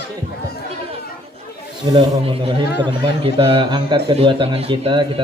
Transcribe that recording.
Bismillahirrahmanirrahim. Teman-teman, kita angkat kedua tangan kita, kita